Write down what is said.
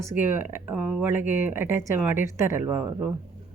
ಒಳಗೆ ಅಟ್ಯಾಚ್ ಮಾಡಿರ್ತಾರಲ್ವ ಅವರು.